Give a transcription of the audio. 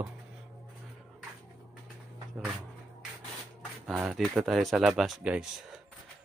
So, dito tayo sa labas, guys.